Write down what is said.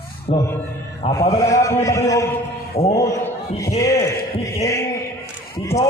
ลงเอาปล่อยไปแล้วครับพี่มัธยมโอ้พี่เคพี่เก่ง พี่โช